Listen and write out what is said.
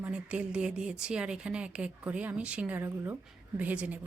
তেল দিয়ে দিয়েছি। আর এখানে এক এক করে আমি সিঙ্গারাগুলো ভেজে নেব।